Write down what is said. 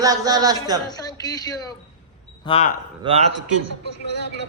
लाख झाला असत्या. सांग की हिशोब. हा, आता तू केसापासून दाबणं.